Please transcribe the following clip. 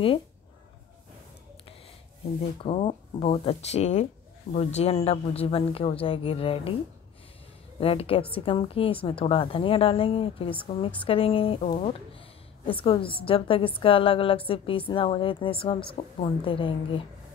ये देखो बहुत अच्छी भुर्जी, अंडा भुर्जी बन के हो जाएगी ready. Red capsicum की। इसमें थोड़ा धनिया डालेंगे, फिर इसको मिक्स करेंगे और इसको जब तक इसका अलग अलग से पीस ना हो जाए इतने इसको हम इसको भूनते रहेंगे।